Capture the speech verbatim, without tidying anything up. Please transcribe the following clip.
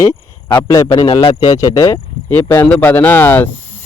Apply பண்ணி நல்லா தேய்ச்சிட்டு இப்போ வந்து பார்த்தீங்கன்னா.